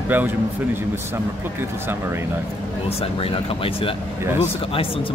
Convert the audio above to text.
Belgium and finishing with plucky little San Marino. Well, San Marino, I can't wait to see that. Yes. We've also got Iceland.